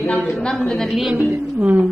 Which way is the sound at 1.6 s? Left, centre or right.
Right.